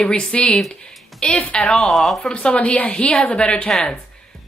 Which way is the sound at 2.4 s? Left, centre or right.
Left.